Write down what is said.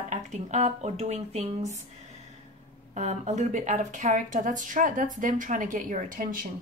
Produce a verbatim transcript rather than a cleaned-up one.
Acting up or doing things um, a little bit out of character. That's try that's them trying to get your attention.